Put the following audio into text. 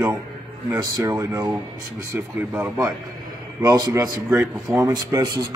Don't necessarily know specifically about a bike. We also got some great performance specials.